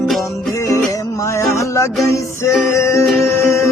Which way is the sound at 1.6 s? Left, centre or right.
Left.